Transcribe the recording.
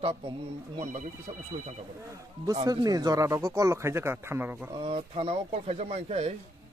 Staff kom wngmani bagwi kisa usloi thangkha borok. Bwswkni jora rogo call khaijaka thana rogo? Thana o call khaijak ma hinkhe.